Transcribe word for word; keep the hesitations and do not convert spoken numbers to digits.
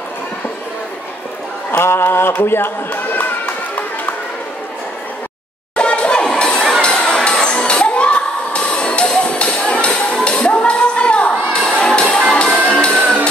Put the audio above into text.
Ah, kuya. Lumayo kayo!